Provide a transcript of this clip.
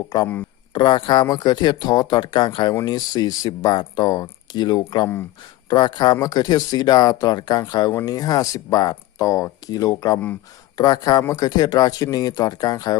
กรัม ราคามะเขือเทศท้อตลาดกลางขายวันนี้ 40 บาทต่อกิโลกรัม ราคามะเขือเทศสีดาตลาดกลางขายวันนี้ 50 บาทต่อกิโลกรัม ราคามะเขือเทศราชินีตลาดกลางขาย